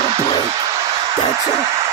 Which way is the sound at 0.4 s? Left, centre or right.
Centre.